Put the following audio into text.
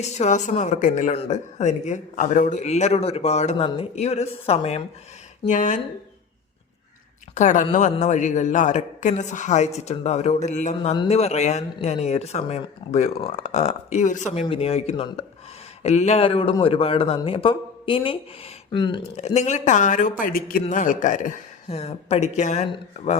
വിശ്വാസം അവർക്ക് എന്നിലുണ്ട്. അതെനിക്ക് അവരോട് എല്ലാവരോടും ഒരുപാട് നന്ദി. ഈ ഒരു സമയം ഞാൻ കടന്നു വന്ന വഴികളിൽ ആരൊക്കെ എന്നെ സഹായിച്ചിട്ടുണ്ടോ അവരോടെല്ലാം നന്ദി പറയാൻ ഞാൻ ഈ ഒരു സമയം വിനിയോഗിക്കുന്നുണ്ട്. എല്ലാവരോടും ഒരുപാട് നന്ദി. അപ്പം ഇനി നിങ്ങൾ ടാരോ പഠിക്കുന്ന ആൾക്കാർ, പഠിക്കാൻ